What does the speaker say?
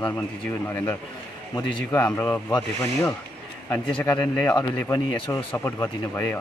प्रधानमन्त्रीज्यू नरेन्द्र मोदीज्यूको हाम्रो बर्थडे पनि हो। अनि त्यसै कारणले अरूले पनि यसो सपोर्ट गरिदिनु भए।